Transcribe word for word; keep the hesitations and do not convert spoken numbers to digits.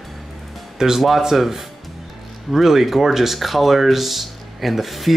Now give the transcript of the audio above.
There's lots of really gorgeous colors and the feel.